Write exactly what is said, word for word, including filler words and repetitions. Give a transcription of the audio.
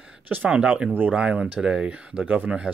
Just found out in Rhode Island today, the governor has